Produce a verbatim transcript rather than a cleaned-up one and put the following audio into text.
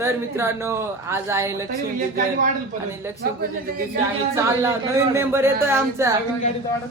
तर मित्रांनो, आज आहे लक्ष्मीपूजन आणि लक्ष्मीपूजनच्या दिवशी आम्ही चालला, नवीन मेंबर येतोय आमचा.